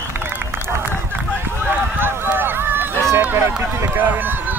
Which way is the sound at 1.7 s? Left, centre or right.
Right.